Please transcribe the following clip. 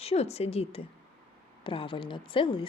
Що це, діти? Правильно, це лист.